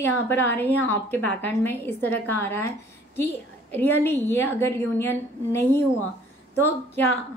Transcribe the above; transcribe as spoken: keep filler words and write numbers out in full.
यहाँ पर आ रही है आपके बैकएंड में इस तरह का आ रहा है कि रियली ये अगर यूनियन नहीं हुआ तो क्या।